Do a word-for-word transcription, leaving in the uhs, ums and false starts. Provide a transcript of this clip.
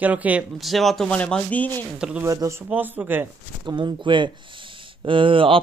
Chiaro che si è fatto male Maldini, è entrato Verde al suo posto, che comunque eh, ha